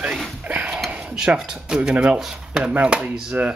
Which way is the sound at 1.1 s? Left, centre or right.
Centre.